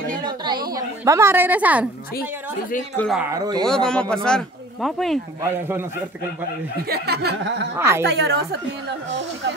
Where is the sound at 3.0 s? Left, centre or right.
Centre.